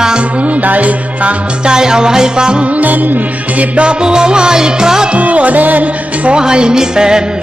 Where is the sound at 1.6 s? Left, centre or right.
Centre.